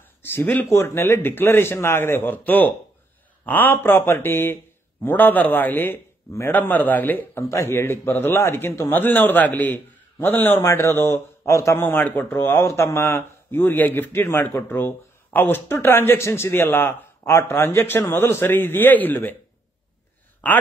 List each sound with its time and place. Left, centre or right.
0.2 s a man's voice: left
7.4 s a man's voice: left
11.8 s a man's voice: left
20.4 s speech: centre